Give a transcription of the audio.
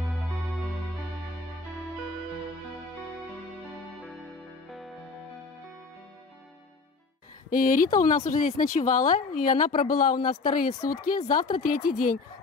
И Рита у нас уже здесь ночевала, и она пробыла у нас вторые сутки, завтра третий день.